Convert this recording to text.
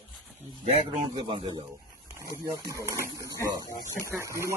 Background दे बंदे लाओ। हां।